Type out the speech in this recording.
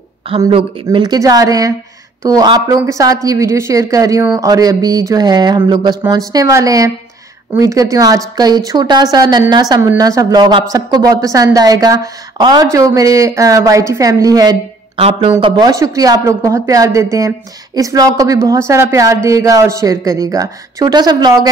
हम लोग मिलके जा रहे हैं। तो आप लोगों के साथ ये वीडियो शेयर कर रही हूँ और अभी जो है हम लोग बस पहुंचने वाले हैं। उम्मीद करती हूँ आज का ये छोटा सा नन्ना सा मुन्ना सा व्लॉग आप सबको बहुत पसंद आएगा। और जो मेरे वाईटी फैमिली है, आप लोगों का बहुत शुक्रिया, आप लोग बहुत प्यार देते हैं। इस व्लॉग को भी बहुत सारा प्यार देगा और शेयर करेगा। छोटा सा व्लॉग है।